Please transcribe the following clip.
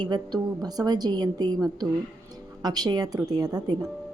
ಇವತ್ತು ಬಸವ ಜಯಂತಿ ಮತ್ತು ಅಕ್ಷಯ ತೃತೀಯದ ದಿನ.